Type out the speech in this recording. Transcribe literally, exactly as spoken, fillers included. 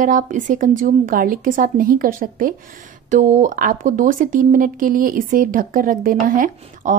अगर आप इसे कंज्यूम गार्लिक के साथ नहीं कर सकते तो आपको दो से तीन मिनट के लिए इसे ढककर रख देना है। और।